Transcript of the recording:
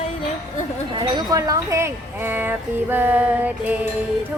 แล้วทุกคนร้องเพลง Happy Birthday.